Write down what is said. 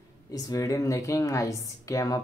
इस वीडियो में देखेंगे गाइस कि हम।